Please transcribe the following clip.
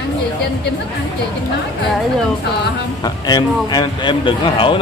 Ăn gì Trinh? Trinh thích ăn gì Trinh nói coi. Dạ, được. Sò không? Em đừng có hỏi.